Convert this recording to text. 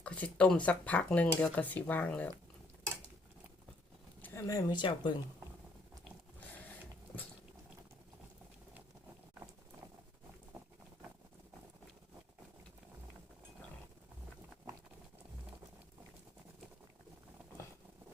ก็สิต้มสักพักหนึ่ง เดี๋ยวก็สิวางแล้ว ให้แม่มื้อเจ้าเบิ่ง